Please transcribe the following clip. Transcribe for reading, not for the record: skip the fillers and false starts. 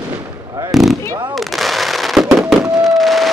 Raus!